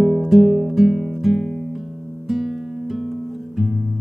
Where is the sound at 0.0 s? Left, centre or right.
Centre.